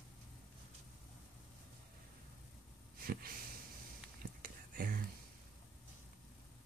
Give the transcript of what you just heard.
Get that there.